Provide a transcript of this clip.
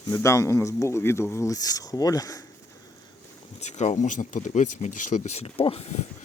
Недавно у нас було відео вулиці Суховоля. Цікаво, можна подивитися, ми дійшли до Сільпо.